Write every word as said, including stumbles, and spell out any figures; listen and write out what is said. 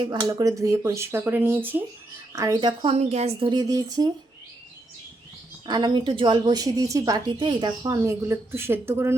ভালো করে ধুয়ে পরিষ্কার করে নিয়েছি। আর এই দেখো আমি গ্যাস ধরিয়ে দিয়েছি, আর আমি একটু জল বসিয়ে দিয়েছি বাটিতে। এই দেখো আমি এগুলো একটু সেদ্ধ করে।